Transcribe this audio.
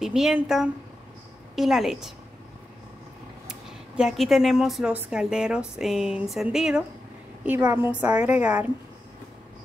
Pimienta y la leche. Ya aquí tenemos los calderos encendidos y vamos a agregar.